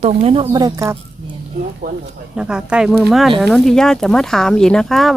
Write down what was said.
ตรงเลยเนาะบ่ได้กลับ นะคะใกล้มือมาเดี๋ยวนนทิยาจะมาถามอีกนะคะ